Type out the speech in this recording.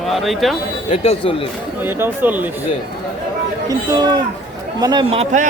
আর এইটা? এটাও 40। এটাও 40। জি। কিন্তু মানে মাথায়।